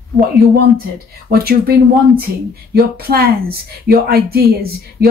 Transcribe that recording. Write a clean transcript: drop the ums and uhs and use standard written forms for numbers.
What you wanted, what you've been wanting, your plans, your ideas,